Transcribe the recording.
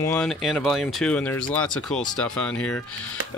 1 and a volume 2, and there's lots of cool stuff on here.